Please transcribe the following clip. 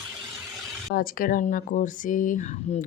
আজকে রান্না করছি।